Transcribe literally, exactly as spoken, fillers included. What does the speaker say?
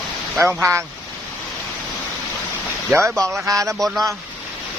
ไปพลางๆเดี๋ยวให้บอกราคาด้านบนเนาะ